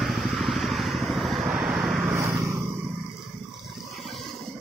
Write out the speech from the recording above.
(no speech)